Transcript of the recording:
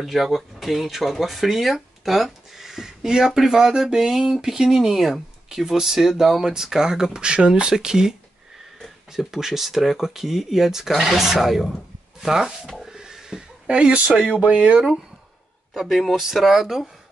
De água quente ou água fria, tá? E a privada é bem pequenininha, que você dá uma descarga puxando isso aqui. Você puxa esse treco aqui e a descarga sai, ó, tá? É isso aí o banheiro, tá bem mostrado.